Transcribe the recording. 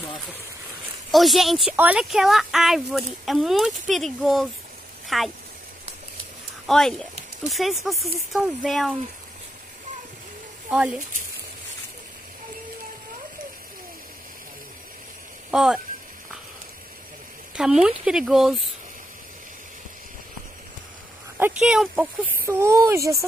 Ô, gente, olha aquela árvore. É muito perigoso. Cai. Olha, não sei se vocês estão vendo. Olha. Ó. Tá muito perigoso. Aqui é um pouco sujo.